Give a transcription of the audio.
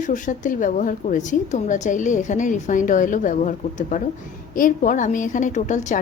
সর্ষের তেল ব্যবহার করেছি, তোমরা চাইলে এখানে রিফাইন্ড অয়েলও ব্যবহার করতে পারো। এরপর আমি এখানে টোটাল